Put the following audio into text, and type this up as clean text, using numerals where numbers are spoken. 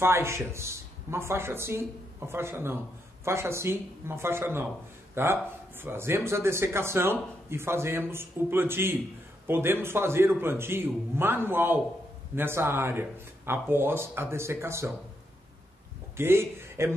Faixas. Uma faixa sim, uma faixa não. Faixa sim, uma faixa não. Tá? Fazemos a dessecação e fazemos o plantio. Podemos fazer o plantio manual nessa área após a dessecação. Ok? É